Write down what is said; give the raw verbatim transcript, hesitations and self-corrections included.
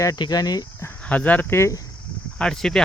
या ठिकाणी हजार ते आठशे ते.